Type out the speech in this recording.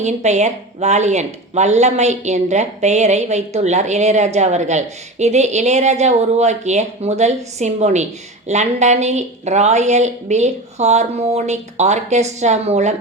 பெயர் வாலியன்ட், வல்லமை என்ற பெயரை வைத்துள்ளார் இளையராஜா அவர்கள். இது இளையராஜா உருவாக்கிய முதல் சிம்பொனி. லண்டனில் Royal Philharmonic orchestra மூலம்.